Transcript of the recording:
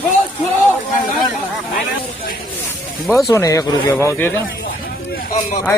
201 રૂપિયા ભાવ થયો છે. આ.